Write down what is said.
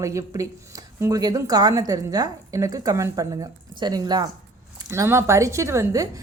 எப்படி? உங்களுக்கு எதுவும் காரணம் தெரிஞ்சால் எனக்கு கமெண்ட் பண்ணுங்கள், சரிங்களா? நம்ம பறிச்சுட்டு வந்து.